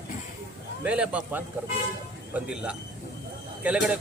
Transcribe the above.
ಮೇಲೆ ಬಾಪ ಅಂತ ಕರೆದು ಬಂದಿಲ್ಲ. ಕೆಳಗಡೆ.